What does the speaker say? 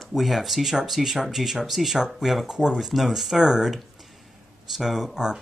We have C sharp, C sharp, G sharp, C sharp. We have a chord with no third. So our